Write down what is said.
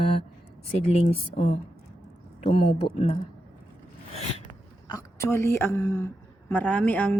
Seedlings, oh, tumubo na. Actually, ang marami ang